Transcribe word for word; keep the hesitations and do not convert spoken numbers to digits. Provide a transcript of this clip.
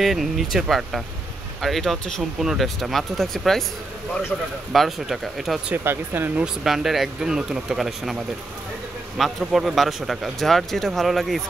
নিচের পার্টটা, আর এটা হচ্ছে সম্পূর্ণ ড্রেসটা। মাত্র থাকছে প্রাইস বারোশো টাকা। বারোশো টাকা। এটা হচ্ছে পাকিস্তানের নুরস ব্র্যান্ডের একদম নতুনত্ব কালেকশন আমাদের, মাত্র পড়বে বারোশো টাকা। যার যেটা ভালো লাগে।